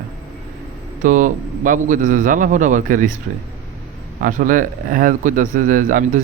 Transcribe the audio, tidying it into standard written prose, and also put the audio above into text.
তো বাবু কইতেছে জ্বালা ফোটা আবার কে স্প্রে? আসলে হ্যাঁ কইতাছে যে আমি তো।